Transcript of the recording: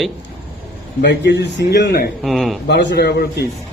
ভাই, কেউ যদি সিঙ্গেল নেয় 1200 টাকা করে পিস।